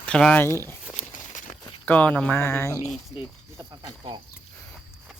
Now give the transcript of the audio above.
ไคร้ กอหน่อไม้ ก็มีดิ มีแต่ผักกาดกอง